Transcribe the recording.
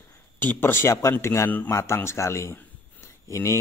Dipersiapkan dengan matang sekali. Ini.